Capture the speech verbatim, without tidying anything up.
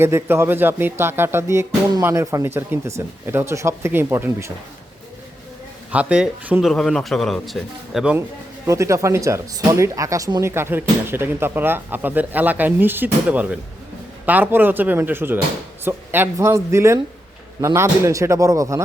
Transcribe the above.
দেখতে হবে যে আপনি টাকাটা দিয়ে কোন মানের ফার্নিচার কিনতেছেন, এটা হচ্ছে সব থেকে ইম্পর্টেন্ট বিষয়। হাতে সুন্দরভাবে নকশা করা হচ্ছে এবং প্রতিটা ফার্নিচার সলিড আকাশমণি কাঠের কিনা সেটা কিন্তু আপনারা আপনাদের এলাকায় নিশ্চিত হতে পারবেন। তারপরে হচ্ছে পেমেন্টের সুযোগ আছে। সো অ্যাডভান্স দিলেন না না দিলেন সেটা বড় কথা না।